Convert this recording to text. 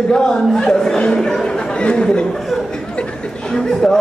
Guns doesn't mean you need to shoot stuff.